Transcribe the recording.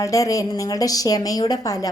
നിങ്ങളുടെ ക്ഷമയുടെ ഫലം.